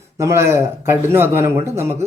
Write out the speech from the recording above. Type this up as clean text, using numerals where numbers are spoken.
നമ്മളെ കഠിനാധ്വാനം കൊണ്ട് നമുക്ക്.